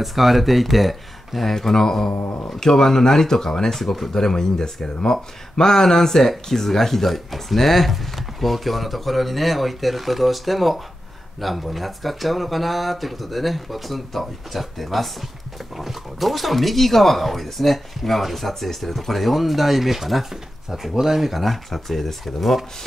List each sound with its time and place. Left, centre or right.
0.0 s speech: centre
1.5 s speech: centre
3.7 s speech: centre
4.1 s speech: centre